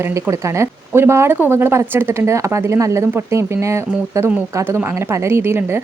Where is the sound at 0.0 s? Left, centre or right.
Right.